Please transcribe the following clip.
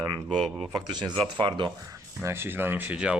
bo faktycznie za twardo jak się na nim siedziało.